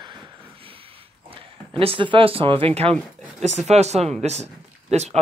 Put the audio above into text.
And this is the first time I've encountered. This is the first time this.